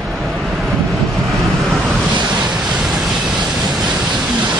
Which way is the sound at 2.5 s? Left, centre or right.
Centre.